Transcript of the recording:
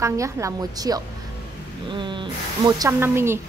Căng nhá, là 1 triệu 150 nghìn.